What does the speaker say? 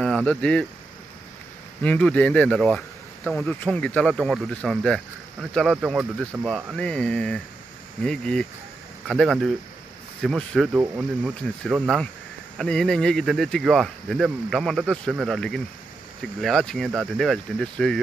ད་དེ་སྙིང་སྡུག་དེ་འདི་འདྲ་ར་བ། ད་ང་ཚོ་ཚོང་གི་ཅ་ལག་སྟོན་ག་འགྲོ་དུས་ཙམ་དེ། ཨ་ནི་ཅ་ལག་སྟོན་ག་འགྲོ་དུས་ཙམ་པ་ཨ་ནི་ངེད་ཀྱིས་ག་འདྲ་ག་འདྲ་གཟིགས་མོ་བཟོས་འདུག་འོ་འདི་མུ་མཐུད་ནས་གཟིགས་རོགས་གནང་། ཨ་ནི་ཡིན་ནའི་ངེད་ཀྱིས་དེ་འདྲ་གཅིག་ཡོད་ཨ། དེ་འདྲ་འདྲ་མ་འདྲ་ད་བཟོས་མེད་ར། ལེ་ཀིན་གཅིག་ལས་ཀ་བྱེད་མཁན་དང་དེ་འདྲ་ག་ཅིག་དེ་འདྲ་བཟོས་ཡོད།